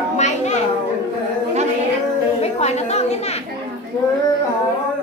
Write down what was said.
Mày nè. Mấy khỏi nó to thế nè.